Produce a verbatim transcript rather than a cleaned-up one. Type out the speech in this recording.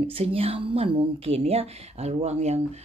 Senyaman mungkin ya, ruang yang.